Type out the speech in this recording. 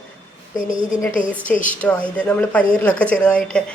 പിന്നെ ഇതിന്റെ ടേസ്റ്റ് ഇഷ്ടമായത്. നമ്മൾ പനീറിലൊക്കെ ചെറുതായിട്ട്.